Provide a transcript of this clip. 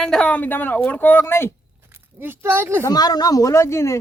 અમે તમને ઓળખો કે નહીં? ઇન્સ્ટા એટલે તમારું નામ હોલોજી ને.